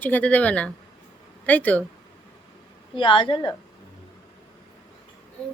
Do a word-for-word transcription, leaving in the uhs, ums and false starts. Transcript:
কিছু খেতে দেবে না, তাই তো? কি আওয়াজ হলো?